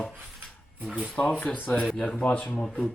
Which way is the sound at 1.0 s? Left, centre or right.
Left.